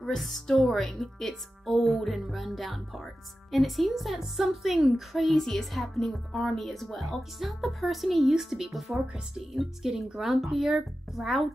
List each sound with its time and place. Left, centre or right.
0.1 s a woman's voice: centre